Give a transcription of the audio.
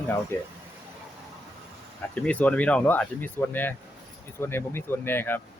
เหงาแท้ อาจจะมีส่วนพี่น้องเนาะ อาจจะมีส่วนแหน่ มีส่วนแหน่ บ่มีส่วนแหน่ครับ